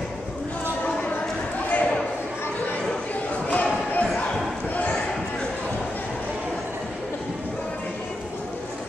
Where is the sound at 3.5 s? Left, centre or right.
Left.